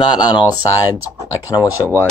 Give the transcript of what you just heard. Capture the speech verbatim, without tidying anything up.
Not on all sides. I kinda wish it was.